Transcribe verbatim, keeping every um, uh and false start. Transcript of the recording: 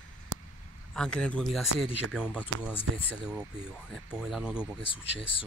Anche nel duemilasedici abbiamo battuto la Svezia all'Europeo e poi l'anno dopo che è successo?